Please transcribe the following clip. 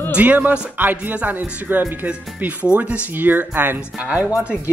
DM us ideas on Instagram because before this year ends, I want to